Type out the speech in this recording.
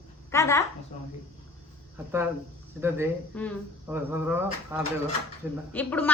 కాదా? అత్త చిన్నది, 1 సంవత్సరం 6 నెలలు చిన్న. ఇప్పుడు.